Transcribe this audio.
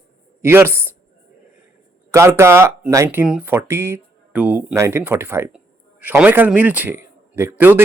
Years circa 1940 to 1945। সময়কাল মিলছে, দেখতেও।